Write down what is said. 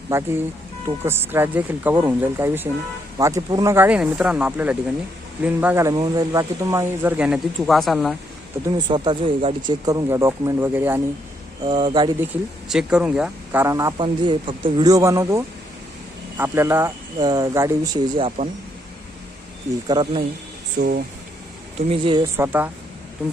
बाकी तो स्क्रॅच देखील कवर होऊन जाईल, काही विषय नाही. बाकी पूर्ण गाडी ना मित्रांनो आपल्याला ठिकाणी क्लीन बघायला मिळून जाईल. बाकी तुम्हाला जर घेण्यात इच्छुक असाल ना, तर तुम्ही स्वतः जो आहे गाडी चेक करून घ्या, डॉक्युमेंट वगैरे आणि गाडी देखील चेक करून घ्या, कारण आपण जे फक्त व्हिडिओ बनवतो, आपल्याला गाडीविषयी जे आपण हे करत नाही. सो तुम्ही जे स्वतः.